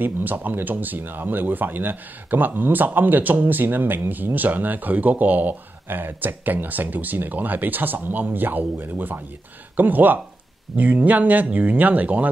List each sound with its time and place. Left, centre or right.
0.0 s speech: right